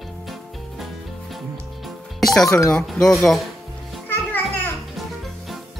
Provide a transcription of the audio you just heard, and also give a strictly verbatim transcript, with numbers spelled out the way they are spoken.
して遊ぶの？どうぞ。